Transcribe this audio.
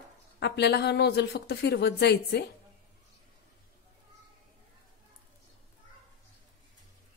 आपल्याला हा नोझल फक्त फिरवत जायचे.